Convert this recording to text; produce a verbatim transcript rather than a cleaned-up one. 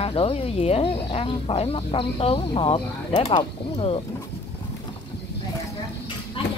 Đổ vô dĩa ăn khỏi mất công tốn hộp, để bọc cũng được.